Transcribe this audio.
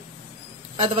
அதை.